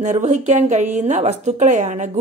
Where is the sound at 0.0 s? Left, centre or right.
Right.